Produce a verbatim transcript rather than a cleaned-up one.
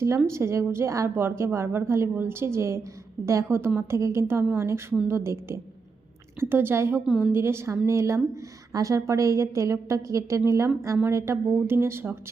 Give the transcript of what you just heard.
ছিলাম সেজে গুজে, আর বরকে বারবার খালি বলছি যে দেখো তোমার থেকে কিন্তু আমি অনেক সুন্দর দেখতে। তো যাই হোক, মন্দিরের সামনে এলাম, আসার পরে এই যে তেলকটা কেটে নিলাম। আমার এটা বহুদিনের শখ।